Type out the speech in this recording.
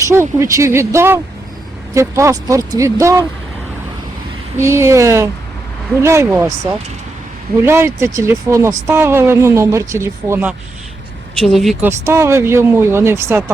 Пішов, ключі віддав, техпаспорт віддав і гуляй, Вася. Гуляйте, телефон оставили, ну, номер телефона чоловік оставив йому, і вони все там.